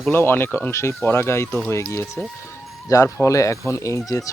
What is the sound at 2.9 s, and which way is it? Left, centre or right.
Speech, left.